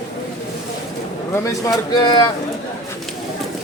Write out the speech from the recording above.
Ramesh mark.